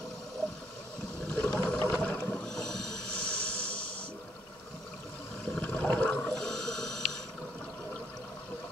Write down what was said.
(no speech)